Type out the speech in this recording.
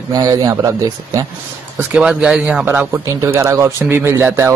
हैं गाइस, यहाँ पर आप देख सकते हैं। उसके बाद गाइस यहाँ पर आपको टिंट वगैरह का ऑप्शन भी मिल जाता है।